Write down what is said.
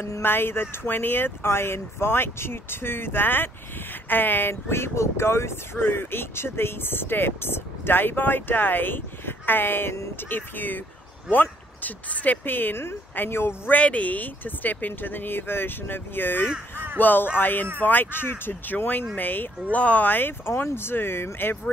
May the 20th. I invite you to that, and we will go through each of these steps day by day. And if you want to step in and you're ready to step into the new version of you, well, I invite you to join me live on Zoom every